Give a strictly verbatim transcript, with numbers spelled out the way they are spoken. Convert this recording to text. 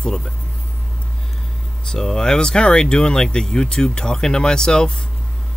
A little bit. So I was kinda already doing like the YouTube talking to myself.